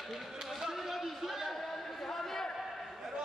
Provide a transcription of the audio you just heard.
Hadi.